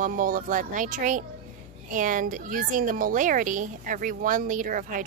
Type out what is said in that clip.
1 mole of lead nitrate. And using the molarity, every 1 liter of